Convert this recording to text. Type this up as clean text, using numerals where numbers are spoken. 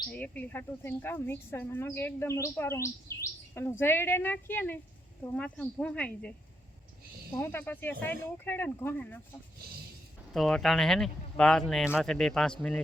એકલી હાટું થઈને કામ મિક્સરમાં નગે એકદમ રૂપારું પેલું જઈડે નાખીએ ને તો માથામાં ભૂહાઈ જાય. ભોંતા પછી આ સાઈડ ઉખેડે ને ઘોહે નાખો. તો અટાણે હે ને 12 ને માથે 2-5 મિનિટ.